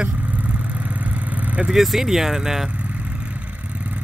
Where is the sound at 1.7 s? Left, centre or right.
Centre.